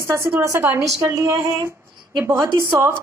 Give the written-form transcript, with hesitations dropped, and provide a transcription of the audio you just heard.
इस तरह से थोड़ा सा गार्निश कर लिया है। ये बहुत ही सॉफ्ट।